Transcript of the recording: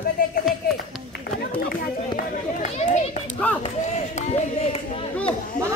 देख के।